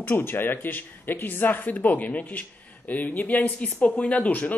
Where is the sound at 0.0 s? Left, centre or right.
Left.